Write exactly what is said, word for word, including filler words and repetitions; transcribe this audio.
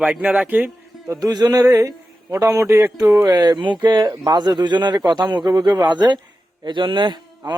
বাইকনা রাকিব। তো দুজনেরই মোটামুটি একটু মুখে বাজে, দুজনের কথা মুখে মুখে বাজে, এই জন্যে আমার।